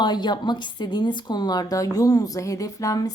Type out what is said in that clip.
Yapmak istediğiniz konularda yolunuzu hedeflenmiş.